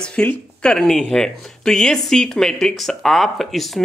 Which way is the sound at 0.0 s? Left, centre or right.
Left.